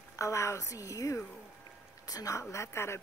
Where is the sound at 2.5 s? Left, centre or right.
Left.